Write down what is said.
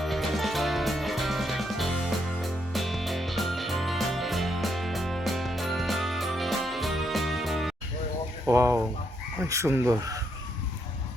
Wow, অনেক সুন্দর।